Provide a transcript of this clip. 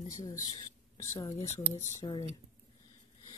So I guess we'll get started.